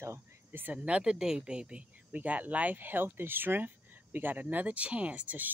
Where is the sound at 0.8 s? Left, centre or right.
Centre.